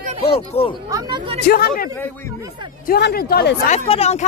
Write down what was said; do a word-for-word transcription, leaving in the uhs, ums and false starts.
Call, call. I'm not gonna. Two hundred. Play with me. Two hundred dollars. I've got it on.